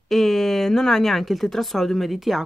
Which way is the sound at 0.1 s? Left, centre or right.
Centre.